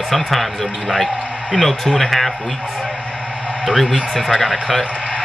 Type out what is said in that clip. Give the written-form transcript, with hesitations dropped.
Sometimes it'll be like, you know, 2.5 weeks, 3 weeks since I got a cut.